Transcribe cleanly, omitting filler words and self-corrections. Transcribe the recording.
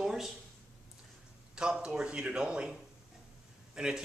Doors, top door heated only, and a